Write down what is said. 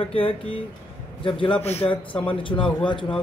है कि जब जिला पंचायत सामान्य चुनाव हुआ, चुनाव।